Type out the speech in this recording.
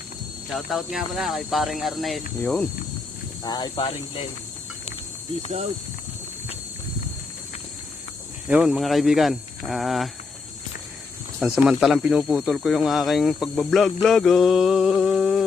Shoutout nga pala kay paring Arnel, Yun. Kay paring Glenn. Peace out. Yun mga kaibigan. Pansamantalang pinuputol ko yung aking pagbablog vlog.